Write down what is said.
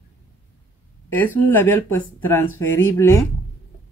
Es un labial pues transferible.